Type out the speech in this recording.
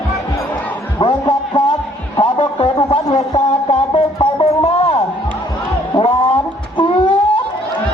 เบิ่งคักๆ ถ้าบ่เกิดอุบัติเหตุการณ์ เบิ่งไปเบิ่งมา หวานเจี๊ยบ